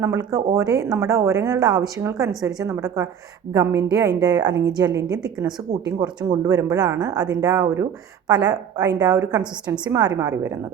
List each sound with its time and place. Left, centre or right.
0.0 s speech: centre